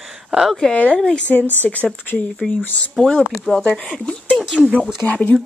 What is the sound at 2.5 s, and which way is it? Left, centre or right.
Speech, left.